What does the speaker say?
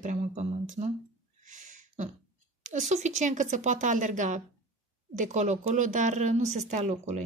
Prea mult pământ, nu? Nu. Suficient cât să poată alerga de colo-colo, dar nu să stea locului.